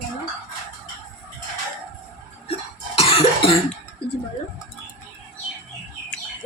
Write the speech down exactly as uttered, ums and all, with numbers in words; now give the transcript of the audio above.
কিছু বলো।